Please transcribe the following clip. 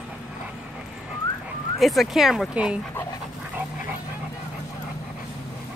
It's a camera, King.